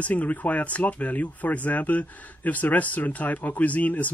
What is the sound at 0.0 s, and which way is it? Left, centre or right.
Speech, left.